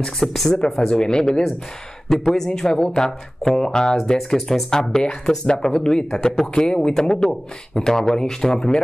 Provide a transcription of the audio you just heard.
Que você precisa para fazer o Enem, beleza? Depois a gente vai voltar com as 10 questões abertas da prova do ITA, até porque o ITA mudou. Então agora a gente tem uma primeira